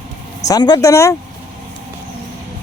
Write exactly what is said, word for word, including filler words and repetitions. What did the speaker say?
স্নান করতে না?